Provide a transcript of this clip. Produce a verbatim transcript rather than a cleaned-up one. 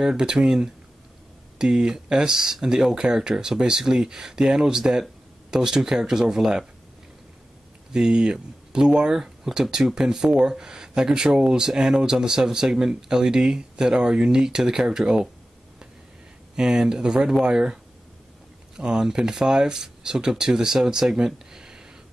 Between the S and the O character. So basically the anodes that those two characters overlap. The blue wire hooked up to pin four, that controls anodes on the seven segment L E D that are unique to the character O. And the red wire on pin five is hooked up to the seven segment.